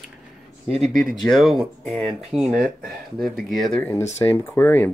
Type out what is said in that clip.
Itty Bitty Joe and Peanut live together in the same aquarium.